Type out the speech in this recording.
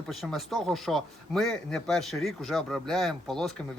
Почнемо з того, що ми не перший рік вже обробляємо полосками.